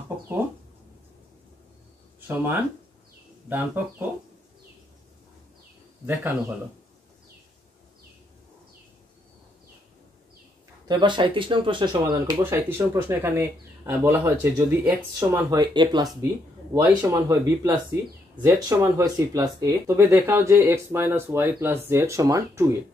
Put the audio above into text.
পক্ষ সমান ডান পক্ষ দেখানো হলো। তো এবার 37 নং প্রশ্নের সমাধান করবো। 37 নং প্রশ্ন এখানে বলা হয়েছে যদি x সমান হয় a plus B, y সমান হয় b plus C, z সমান হয় c plus a, তবে দেখাও যে x minus y plus z সমান 2a।